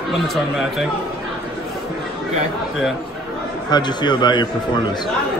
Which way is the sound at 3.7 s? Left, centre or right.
Centre.